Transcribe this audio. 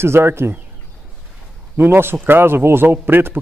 Precisar aqui. No nosso caso, eu vou usar o preto.